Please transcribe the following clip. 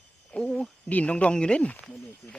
โอ้ ดิ้นดองๆ อยู่เด้น มื้อนี้สิไ